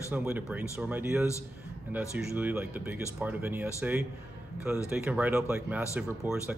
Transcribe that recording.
Excellent way to brainstorm ideas, and that's usually like the biggest part of any essay, because they can write up like massive reports that